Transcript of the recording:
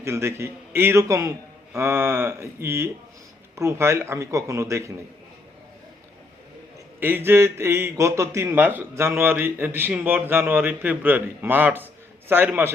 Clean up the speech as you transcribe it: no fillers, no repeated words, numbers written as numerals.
দেখি, এইরকম প্রোফাইল আমি কখনো দেখিনি। এই যে এই গত 3 মাস, জানুয়ারি, ডিসেম্বর, জানুয়ারি, ফেব্রুয়ারি, মার্চ, 4 মাসে।